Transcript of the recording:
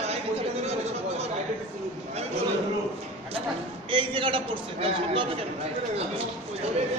এই জায়গাটা পড়ছে, শব্দ হবে কেন?